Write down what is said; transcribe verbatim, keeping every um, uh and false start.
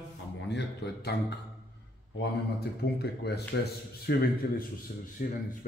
Amonijak, to je tank. Ovamo imate pumpe koje sve, svi ventili su servisirani, sve.